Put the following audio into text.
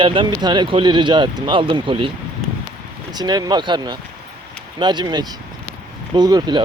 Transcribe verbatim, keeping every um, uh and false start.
Yerden bir tane koli rica ettim. Aldım koliyi. İçine makarna, mercimek, bulgur pilavı.